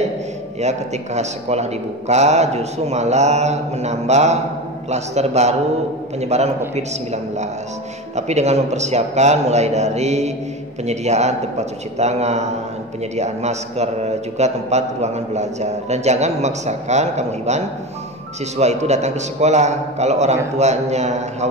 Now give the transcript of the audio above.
Ya, ketika sekolah dibuka justru malah menambah klaster baru penyebaran COVID-19. Tapi dengan mempersiapkan mulai dari penyediaan tempat cuci tangan, penyediaan masker, juga tempat ruangan belajar. Dan jangan memaksakan kamu Iban siswa itu datang ke sekolah. Kalau orang tuanya